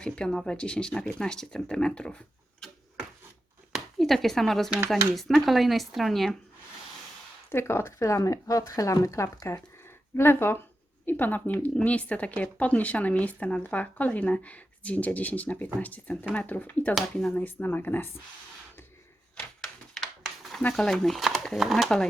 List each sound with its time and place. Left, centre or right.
0.0 s speech: centre
3.9 s speech: centre
7.5 s speech: left
10.2 s speech: left
11.0 s speech: left
19.4 s typewriter: centre
20.2 s a sound: centre
20.7 s speech: centre